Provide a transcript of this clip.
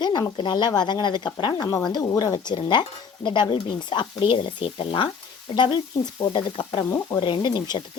நமக்கு நல்லா வதங்கினதுக்கப்புறம் நம்ம வந்து ஊற வச்சுருந்த இந்த டபுள் பீன்ஸ் அப்படியே இதில் சேர்த்துடலாம். இப்போ டபுள் பீன்ஸ் போட்டதுக்கப்புறமும் ஒரு 2 நிமிஷத்துக்கு.